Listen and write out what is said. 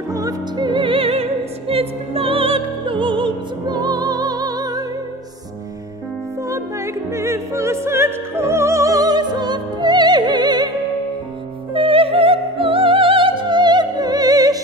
Of tears his black plumes rise. The magnificent cause of being, the imagination.